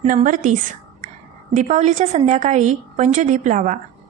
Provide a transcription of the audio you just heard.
Number 30. दीपावलीच्या संध्याकाळी पंचदीप लावा.